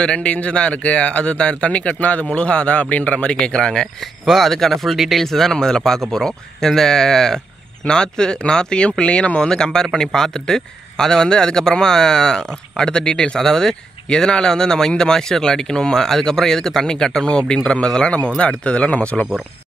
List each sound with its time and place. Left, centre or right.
0.0 s speech: left
4.3 s speech: centre
5.2 s speech: centre